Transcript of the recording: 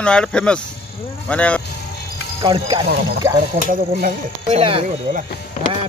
Nayagarh famous ମାନେ। କଟା ତ କରୁନାହାନ୍ତି।